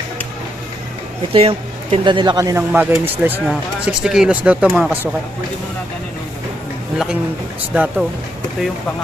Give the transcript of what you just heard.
Ito yung tinda nila kaninang umaga, in-slice niya. 60 kilos daw to, mga kasuke. Pwede mo na ganun. Ang laking isda to. Ito yung panga.